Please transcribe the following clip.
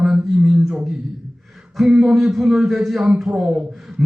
이 민족이 국론이 분열되지 않도록.